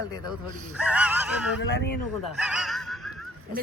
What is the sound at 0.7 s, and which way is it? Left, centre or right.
Speech, centre.